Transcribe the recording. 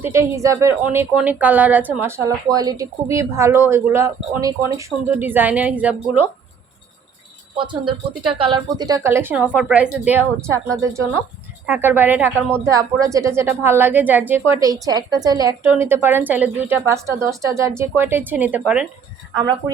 প্রতিটা হিজাবের অনেক অনেক কালার আছে মাশাআল্লাহ, কোয়ালিটি খুবই ভালো। এগুলো অনেক অনেক সুন্দর ডিজাইনের হিজাবগুলো, পছন্দের প্রতিটা কালার, প্রতিটা কালেকশন অফার প্রাইসে দেওয়া হচ্ছে আপনাদের জন্য। ঢাকার বাইরে, ঢাকার মধ্যে আপুরা যেটা যেটা ভালো লাগে, যার যে কয়টা ইচ্ছে, একটা চাইলে একটাও নিতে পারেন, চাইলে দুইটা, পাঁচটা, 10টা, যার যে কয়টা ইচ্ছে নিতে পারেন। আমরা।